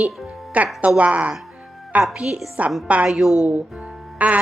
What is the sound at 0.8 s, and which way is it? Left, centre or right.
A woman's voice, right.